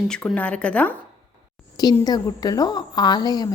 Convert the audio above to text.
ఉంచుకున్నారు కదా. కింద గుట్టలో ఆలయం.